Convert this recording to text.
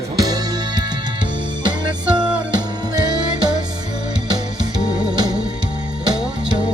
내 서른 내 가슴에 쓰러져.